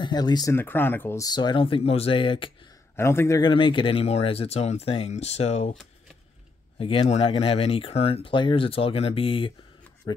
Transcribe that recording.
At least in the Chronicles. So I don't think Mosaic, I don't think they're going to make it anymore as its own thing. So, again, we're not going to have any current players. It's all going to be